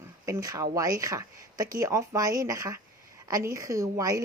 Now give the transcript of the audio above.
เป็นขาว white ค่ะ ตะกี้ off white นะคะ อันนี้คือ white.